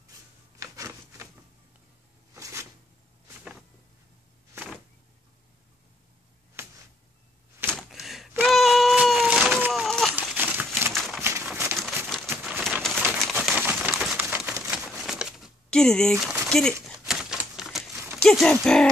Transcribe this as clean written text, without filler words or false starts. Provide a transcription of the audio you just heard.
Get it, Egg. Get it. Get that bird.